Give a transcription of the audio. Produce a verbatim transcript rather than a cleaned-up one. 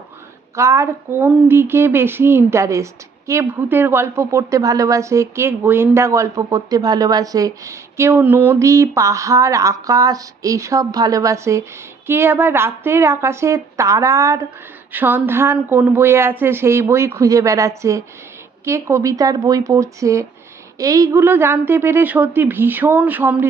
কার কোন দিকে বেশি ইন্টারেস্ট, কে ভূতের গল্প পড়তে ভালোবাসে, কে গোয়েন্দা গল্প পড়তে ভালোবাসে, কেউ নদী, পাহাড়, আকাশ এইসব ভালোবাসে, কে আবার রাতের আকাশে তারার সন্ধান কোন বইয়ে আছে সেই বই খুঁজে বেড়াচ্ছে, কে কবিতার বই পড়ছে। এইগুলো জানতে পেরে সত্যি ভীষণ সমৃদ্ধ।